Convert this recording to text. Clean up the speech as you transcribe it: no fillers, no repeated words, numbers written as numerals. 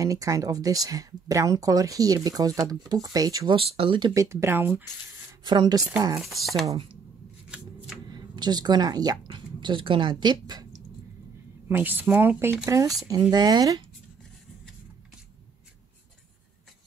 Any kind of this brown color here, because that book page was a little bit brown from the start. So just gonna dip my small papers in there.